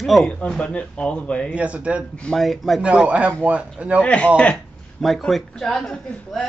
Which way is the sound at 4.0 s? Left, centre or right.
Left.